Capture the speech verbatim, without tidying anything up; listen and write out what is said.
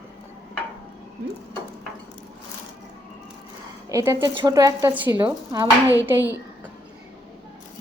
এটাতে ছোট একটা ছিল, আমার মনে হয় এটাই।